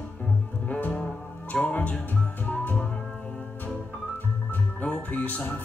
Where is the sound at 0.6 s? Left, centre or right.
Left.